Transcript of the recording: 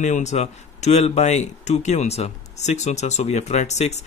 हुन्छ। 12 बाई 2 के हुन्छ? 6 हुन्छ। So we have to write 6.